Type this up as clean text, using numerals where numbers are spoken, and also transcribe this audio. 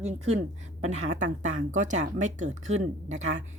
ยิ่งขึ้น ปัญหาต่างๆก็จะไม่เกิดขึ้นนะคะ